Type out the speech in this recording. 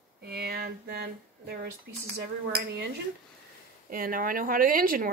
And then there was pieces everywhere in the engine. And now I know how the engine works.